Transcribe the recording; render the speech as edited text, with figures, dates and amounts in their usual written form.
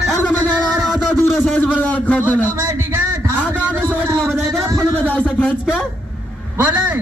ऐसा मजा आ रहा, आधा दूर से बजा रखो तूने। ऑटोमेटिक है। आधा आधा सेट में बजाएगा, फुल बजा ऐसा खींच के। बोले।